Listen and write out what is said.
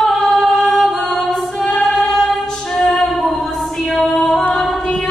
Слава.